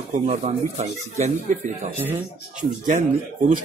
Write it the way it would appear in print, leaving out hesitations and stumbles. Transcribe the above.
Konulardan bir tanesi genlik ve frekans. Şimdi genlik konuş.